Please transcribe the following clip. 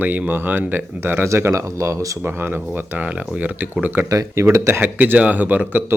ഈ മഹാന്റെ ദറജകളെ അള്ളാഹു സുബ്ഹാനഹു വ തആല ഉയർത്തി കൊടുക്കട്ടെ. ഇവിടുത്തെ ഹക്ക് ജാഹ് ബർക്കത്ത്.